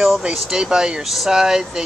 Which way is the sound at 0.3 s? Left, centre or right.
Centre.